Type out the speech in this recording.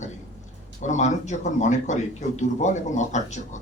কোনো মানুষ যখন মনে করে কেউ দুর্বল এবং অকার্যকর।